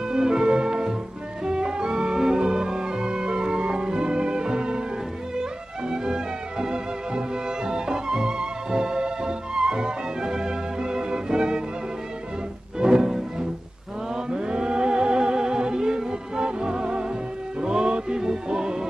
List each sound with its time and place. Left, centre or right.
0.1 s music: centre
12.7 s music: centre